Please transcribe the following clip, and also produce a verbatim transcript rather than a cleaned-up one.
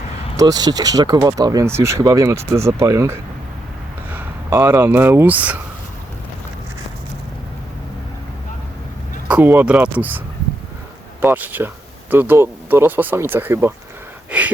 To jest sieć krzyżakowata, więc już chyba wiemy, co to jest za pająk. Araneus quadratus. Patrzcie, to do, dorosła samica chyba.